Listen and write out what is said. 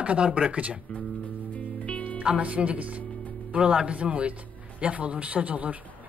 Kadar bırakacağım. Ama şimdi git. Buralar bizim muhit. Laf olur, söz olur.